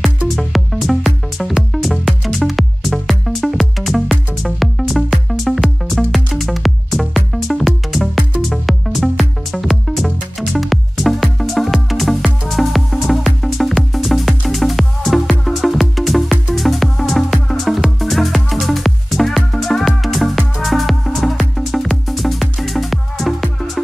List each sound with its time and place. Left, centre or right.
0.0 s music: centre